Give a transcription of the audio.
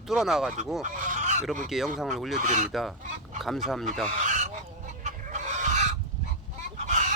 뚫어놔 가지고 여러분께 영상을 올려드립니다. 감사합니다.